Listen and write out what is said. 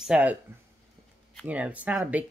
So, you know, it's not a big